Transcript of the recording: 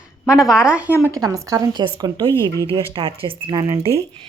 మన వారాహ్యమ్మకి నమస్కారం చేసుకుంటూ ఈ వీడియో స్టార్ట్ చేస్తున్నానండి.